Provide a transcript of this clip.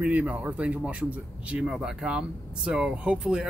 Me an email, earthangelmushrooms@gmail.com. So hopefully